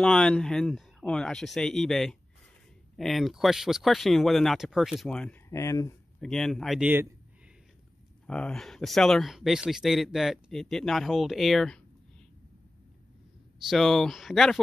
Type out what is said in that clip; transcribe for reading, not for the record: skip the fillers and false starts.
Online and on, I should say, eBay, and was questioning whether or not to purchase one. And again, I did. The seller basically stated that it did not hold air. So I got it for